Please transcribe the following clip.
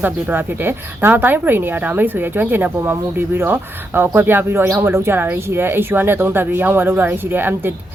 သပ်ပေးတော့တာဖြစ်တယ်။ဒါ time frame တွေကဒါမိတ်ဆွေရဲ့ကျွမ်းကျင်တဲ့ပုံမှာမူတည်ပြီးတော့ကွက်ပြပြီးတော့ရောင်းဝယ်လုပ်ကြတာတွေရှိတယ်။ H1 နဲ့သုံးသပ်ပြီးရောင်းဝယ်လုပ်တာတွေရှိတယ်။ M